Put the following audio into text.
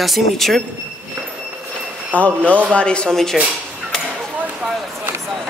You all see me trip? I hope nobody saw me trip.